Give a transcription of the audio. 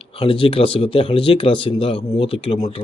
ಹಣಜಿ cross ಸಿಗುತ್ತೆ. ಹಣಜಿ ಕ್ರಾಸಿಂದ 30 kilometre.